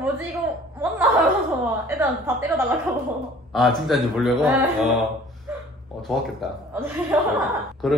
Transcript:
뭐지 이거 맞나 하면서 막 애들한테 다 때려달라고. 아, 진짜인지 보려고? 네. 좋았겠다. 맞아요. 그런.